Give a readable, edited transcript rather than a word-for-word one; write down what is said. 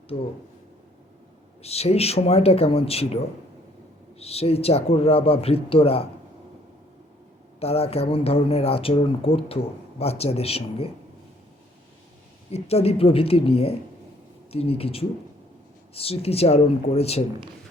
তো সেই সময়টা কেমন ছিল, সেই চাকররা বা ভৃত্যরা তারা কেমন ধরনের আচরণ করত বাচ্চাদের সঙ্গে ইত্যাদি প্রভৃতি নিয়ে তিনি কিছু স্মৃতিচারণ করেছেন।